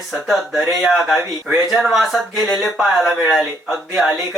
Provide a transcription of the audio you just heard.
सतत दरे या गावी व्यजनवासात गेलेले पाहायला मिळाले. अगदी अलीकडे.